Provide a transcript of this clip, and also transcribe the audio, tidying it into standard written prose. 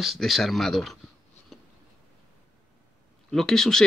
Desarmador. Lo que sucede